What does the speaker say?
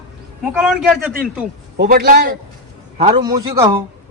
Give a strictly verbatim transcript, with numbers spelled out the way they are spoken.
મોકલવાનું ઘેર જતી ને તું. પોપટલાલ, હારું, હું શું કહું?